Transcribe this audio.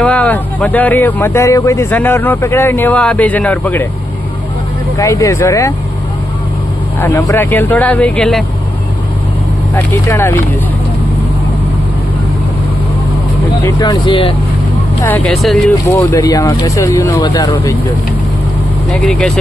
એવા મદારીઓ કોઈ જનાવર નો પકડાય ને એવા આ બે જનાવર પકડે કાયદેસર. હે, આ નબળા ખેલ થોડા બે ખેલે. આ ટીટણ આવી ગયું છે, ટીટણ છે. આ કેસલિયું બહુ દરિયામાં કેસલિયુંનો વધારો થઈ ગયો છે. નેકરી.